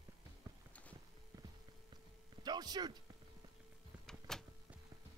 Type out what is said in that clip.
Don't shoot!